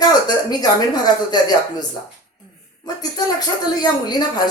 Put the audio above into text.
काय होतं, मी ग्रामीण भागात होते आधी अकलूजला. मग तिथं लक्षात आलं या मुलींना फार.